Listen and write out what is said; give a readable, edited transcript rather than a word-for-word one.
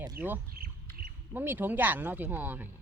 บอยู่ บ่มีถุงยางเนาะสิห่อให้